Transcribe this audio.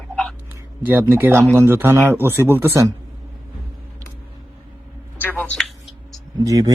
জি, আপনি কি রামগঞ্জ থানার ওসি বলতেছেন? জি, বলছি। জি।